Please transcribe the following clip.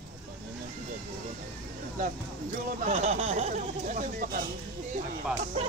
Pas.